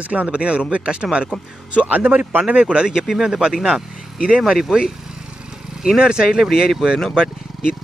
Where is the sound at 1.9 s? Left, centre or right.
Right.